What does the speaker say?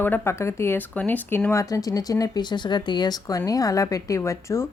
కూడా పక్కకు తీయేసుకొని స్కిన్ మాత్రం చిన్న చిన్న పీసెస్గా తీయేసుకొని అలా పెట్టి ఇవ్వచ్చు.